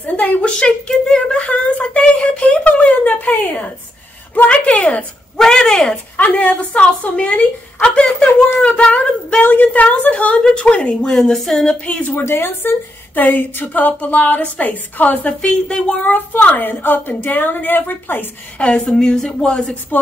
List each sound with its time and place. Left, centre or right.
0.0 s a sound: left
4.5 s a woman's voice: left
5.4 s speech: centre
6.1 s a woman's voice: left
9.4 s a woman's voice: left; by 11.6 s centre
11.6 s a woman's voice: left
12.3 s speech: left
13.1 s a woman's voice: left
15.2 s a woman's voice: left
16.1 s a woman's voice: left
18.9 s a woman's voice: centre
19.9 s speech: left